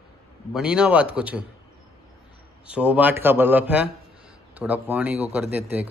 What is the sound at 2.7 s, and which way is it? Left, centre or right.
A man's voice, centre.